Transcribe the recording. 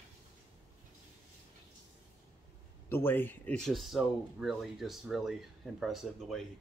The way it's just so really, just really impressive the way he